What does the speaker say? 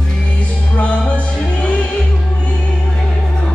Please promise me.